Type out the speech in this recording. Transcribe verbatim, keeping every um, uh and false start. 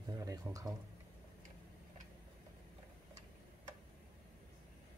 อะไรของเขา